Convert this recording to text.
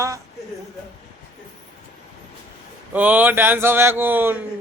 ও dance হবে এখন।